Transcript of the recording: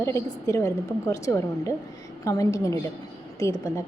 ഒരിടയ്ക്ക് സ്ഥിരമായിരുന്നു, ഇപ്പം കുറച്ച് കുറവുണ്ട്. കമൻറ്റ് ഇങ്ങനെ ഇടും, തീതിപ്പം.